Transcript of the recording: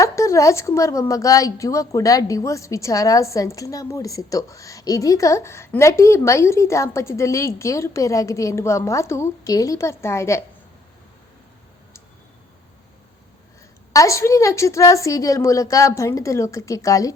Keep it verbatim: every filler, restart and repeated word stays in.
Doctor Rajkumar ಮೊಮ್ಮಗ ಯುವ ಕೂಡ ಡಿವೋರ್ಸ್ ವಿಚಾರ ಸಂಚಲನ ಮೂಡಿಸಿತ್ತು. ಇದೀಗ ನಟಿ ಮಯೂರಿ ದಾಂಪತ್ಯದಲ್ಲಿ ಗೇರುಪೇರಾಗಿದೆ ಎನ್ನುವ ಮಾತು ಕೇಳಿ ಬರ್ತಾ ಇದೆ. ಅಶ್ವಿನಿ ನಕ್ಷತ್ರ ಸೀರಿಯಲ್ ಮೂಲಕ ಬಣ್ಣದ ಲೋಕಕ್ಕೆ ಕಾಲಿಟ್ಟ.